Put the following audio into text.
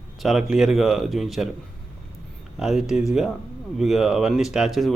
చాలా క్లియర్గా చూపించారు. యాజ్ it ఈజ్గా అవన్నీ స్టాచ్యూస్.